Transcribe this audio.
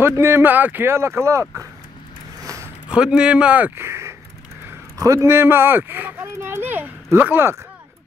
خدني معك يا لقلاق، خدني معك، خدني معك. قرينا عليه لقلاق.